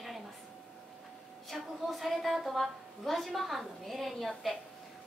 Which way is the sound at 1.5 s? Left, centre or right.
Centre.